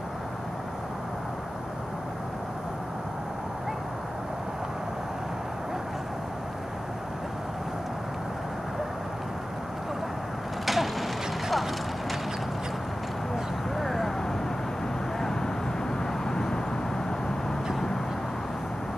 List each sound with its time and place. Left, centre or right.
10.6 s vehicle: centre
13.7 s vehicle: centre
15.1 s vehicle: centre